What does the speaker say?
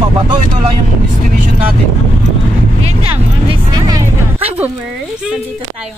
Pa ba to? Ito lang yung destination natin. Yun lang, ang destination. Boomers, nandito tayo.